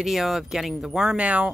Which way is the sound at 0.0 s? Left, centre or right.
Centre.